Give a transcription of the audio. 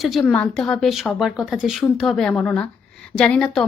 যে মানতে হবে, সবার কথা যে শুনতে হবে এমনও না। জানি না।